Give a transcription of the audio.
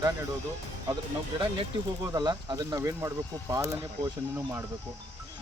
ಗಿಡ ನೆಡೋದು, ಅದ್ರ ನಾವು ಗಿಡ ನೆಟ್ಟಿ ಹೋಗೋದಲ್ಲ, ಅದನ್ನ ನಾವೇನು ಮಾಡಬೇಕು, ಪಾಲನೆ ಪೋಷಣೆನೂ ಮಾಡಬೇಕು.